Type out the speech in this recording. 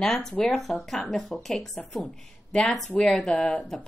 That's where Chelkat Mechokek Safun. That's where the